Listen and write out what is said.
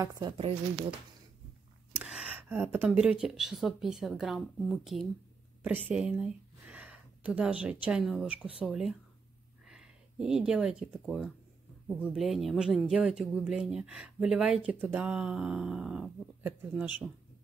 Реакция произойдет. Потом берете 650 грамм муки просеянной, туда же чайную ложку соли и делаете такое углубление. Можно не делать углубление. Выливаете туда эту нашу.